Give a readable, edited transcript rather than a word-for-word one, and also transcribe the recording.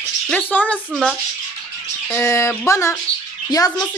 Ve sonrasında bana yazması